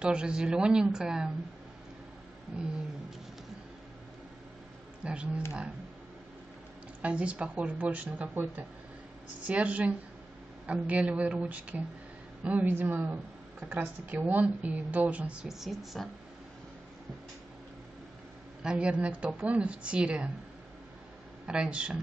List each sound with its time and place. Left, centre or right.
0.0 s a woman's voice: centre
5.0 s a woman's voice: centre
7.0 s a woman's voice: centre
18.6 s a woman's voice: centre
21.5 s a woman's voice: centre